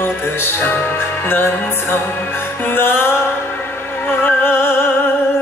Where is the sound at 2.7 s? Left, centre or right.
Left.